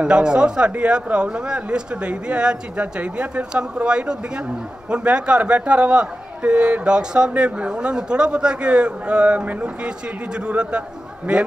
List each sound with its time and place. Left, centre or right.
0.0 s a man's voice: centre